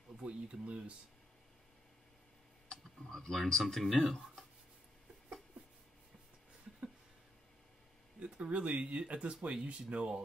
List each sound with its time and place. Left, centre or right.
0.2 s speech: right
3.1 s speech: centre
8.2 s speech: right